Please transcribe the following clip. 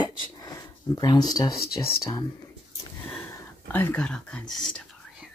And brown stuff's just, I've got all kinds of stuff over here.